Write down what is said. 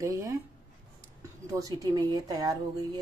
गई है, 2 सीटी में ये तैयार हो गई है।